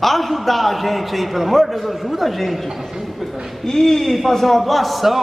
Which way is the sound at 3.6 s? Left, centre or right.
Centre.